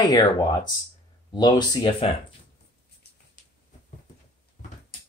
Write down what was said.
Air watts, low CFM.